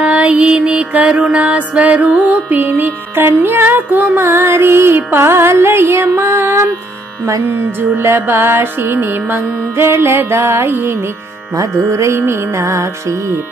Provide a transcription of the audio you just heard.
தாயினி கருணாஸ்வரூபிணி Kanyakumari பாலய மாம். மஞ்சுளபாஷினி மங்களதாயினி Madurai Meenakshi.